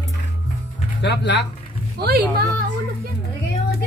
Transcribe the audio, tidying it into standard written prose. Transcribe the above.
Sarap, Lak. Uy, maulog yan.